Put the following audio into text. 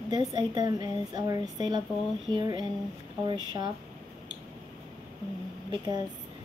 This item is our saleable here in our shop because